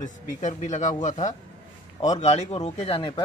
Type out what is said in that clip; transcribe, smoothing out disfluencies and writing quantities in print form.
Speaker भी लगा हुआ था और गाड़ी को रोके जाने पर।